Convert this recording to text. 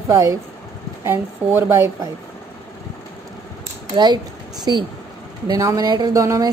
5 and 4 by 5, right? See, denominator दोनों में।